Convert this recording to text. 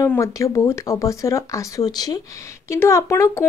ମଧ୍ୟ ବହୁତ ଅବସର ଆସୁଅଛି, କିନ୍ତୁ ଆପଣ।